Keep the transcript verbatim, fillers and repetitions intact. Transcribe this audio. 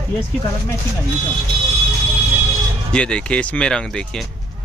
ये इसकी colour matching आएगी सर। ये देखिए, इसमें रंग देखिए।